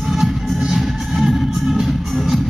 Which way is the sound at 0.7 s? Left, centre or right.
Centre.